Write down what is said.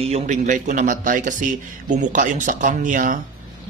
Yung ring light ko namatay kasi bumuka yung sakang niya.